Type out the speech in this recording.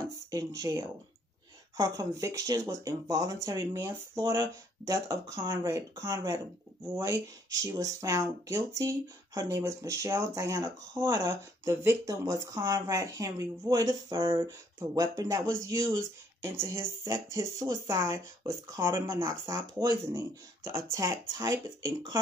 In jail. Her convictions was involuntary manslaughter, death of Conrad Roy. She was found guilty. Her name is Michelle Diana Carter. The victim was Conrad Henry Roy III. The weapon that was used into his suicide was carbon monoxide poisoning. The attack type is